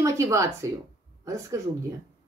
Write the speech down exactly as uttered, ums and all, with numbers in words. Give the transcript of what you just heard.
Мотивацию. Расскажу где.